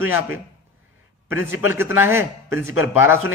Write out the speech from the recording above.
यहाँ पे। प्रिंसिपल कितना है, प्रिंसिपल 1200।